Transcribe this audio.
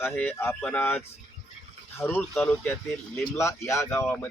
आहे. आपण आज धारूर तालुक्यातील निमला या गावामध्ये.